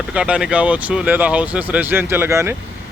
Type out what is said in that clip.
కట్టుకోవడానికి కావచ్చు, లేదా హౌసెస్ రెసిడెన్షియల్ కానీ.